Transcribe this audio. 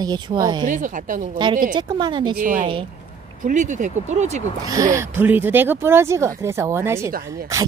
얘 좋아해. 그래서 갖다 놓은 건데. 나 이렇게 쬐끄만한 애 좋아해. 분리도 되고 부러지고 막 그래. 분리도 되고 부러지고. 그래서 원하신 아니야.